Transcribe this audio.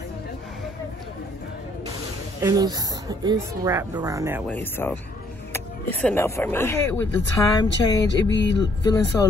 And it's wrapped around that way, so it's enough for me. I hate with the time change, it be feeling so